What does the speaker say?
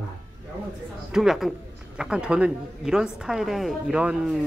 좀 약간 저는 이런 스타일의 이런.